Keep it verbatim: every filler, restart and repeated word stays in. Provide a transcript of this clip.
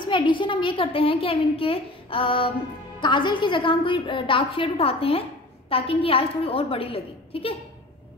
इसमें एडिशन हम ये करते हैं कि हम इनके आ, काजल की जगह हम कोई डार्क शेड उठाते हैं ताकि इनकी आइज थोड़ी और बड़ी लगे, ठीक है।